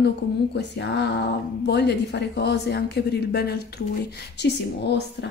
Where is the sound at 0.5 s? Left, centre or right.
Left.